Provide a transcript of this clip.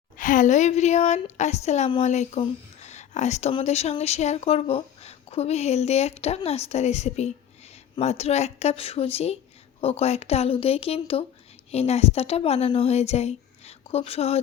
Hello everyone, আসসালামু আলাইকুম। আজ তোমাদের সঙ্গে শেয়ার করব খুবই হেলদি একটা নাস্তা রেসিপি। মাত্র এক কাপ সুজি ও কয়েকটা আলু দিয়ে কিন্তু এই নাস্তাটা বানানো হয়ে যায় খুব সহজ।